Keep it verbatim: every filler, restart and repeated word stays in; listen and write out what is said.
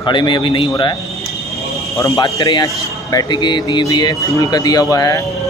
खड़े में अभी नहीं हो रहा है। और हम बात करें यहाँ बैटरी की दी हुई है, फ्यूल का दिया हुआ है।